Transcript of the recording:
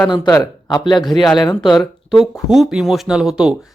नंतर आपल्या घरी आल्यानंतर तो खूप इमोशनल होतो.